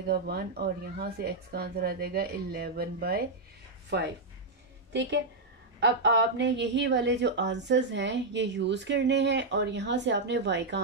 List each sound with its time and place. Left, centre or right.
0.3 s a woman's voice: right
5.8 s a woman's voice: right